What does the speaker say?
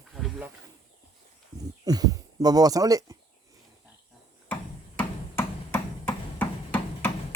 Malublock. Babawasan uli.